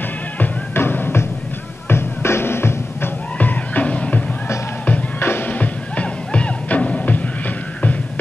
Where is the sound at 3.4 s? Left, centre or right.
Left.